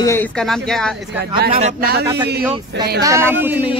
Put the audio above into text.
ये इसका नाम क्या है? इसका आप नाम अपना बता सकती हो? इसका नाम कुछ नहीं।